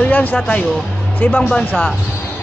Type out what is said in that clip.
Alyansa tayo sa ibang bansa.